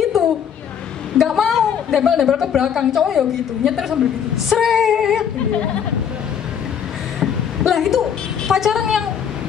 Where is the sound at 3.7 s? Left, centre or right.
Centre.